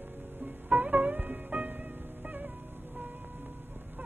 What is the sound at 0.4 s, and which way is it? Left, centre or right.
Music, right.